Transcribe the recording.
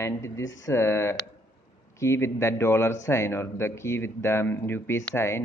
And this key with the dollar sign or the key with the rupee sign.